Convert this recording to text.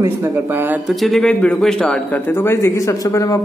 Miss ना कर पाए। तो चलिए गाइस वीडियो को स्टार्ट करते हैं। तो गाइस देखिए, सबसे पहले मैं